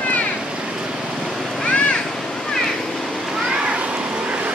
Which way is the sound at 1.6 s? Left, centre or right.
Left.